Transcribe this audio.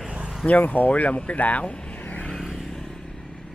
Nhơn Hội là một cái đảo.